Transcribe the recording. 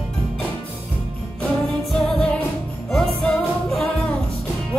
On each other, oh so much.